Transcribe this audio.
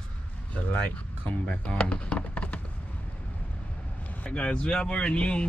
The light come back on. Alright guys, we have our new